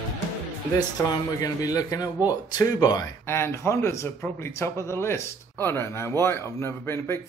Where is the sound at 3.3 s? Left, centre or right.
Left.